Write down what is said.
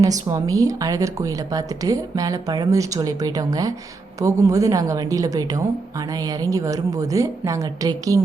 சுவாமி அழகர் கோயிலை பார்த்துட்டு மேலே பழமுதிர்ச்சோலை போயிட்டோங்க. போகும்போது நாங்கள் வண்டியில் போயிட்டோம். ஆனால் இறங்கி வரும்போது நாங்கள் ட்ரெக்கிங்.